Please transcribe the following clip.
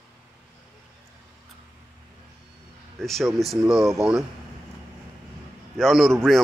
They showed me some love on it. Y'all know the rim.